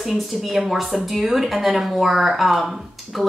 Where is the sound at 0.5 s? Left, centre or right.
Centre.